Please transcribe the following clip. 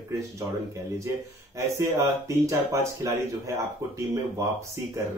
Chris Jordan कह लीजिए, ऐसे 3, 4, 5 खिलाड़ी जो है आपको टीम में वापसी कर।